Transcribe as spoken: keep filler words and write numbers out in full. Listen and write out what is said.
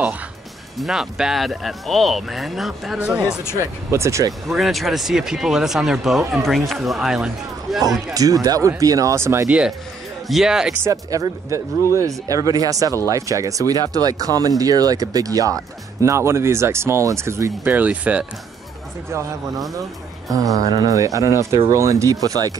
Oh, not bad at all, man. Not bad at all. So here's the trick. What's the trick? We're gonna try to see if people let us on their boat and bring us to the island. Oh, dude, that would be an awesome idea. Yeah, except every the rule is everybody has to have a life jacket, so we'd have to like commandeer like a big yacht, not one of these like small ones because we barely fit. You think they all have one on though? Oh, I don't know. They, I don't know if they're rolling deep with like.